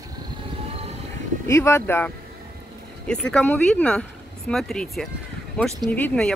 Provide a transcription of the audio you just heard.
И вода. Если кому видно, смотрите. Может, не видно, я